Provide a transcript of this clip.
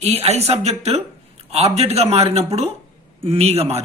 ఈ I subject object గా మారినప్పుడు మీగా మారింది.